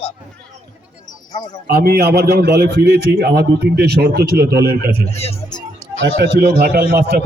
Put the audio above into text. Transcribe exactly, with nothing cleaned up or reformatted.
আমি আবার যখন দলে ফিরেছি, আমার দু তিনটে শর্ত ছিল দলের কাছে। একটা ছিল ঘাটাল মাস্টার।